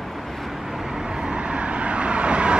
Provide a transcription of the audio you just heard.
(no speech)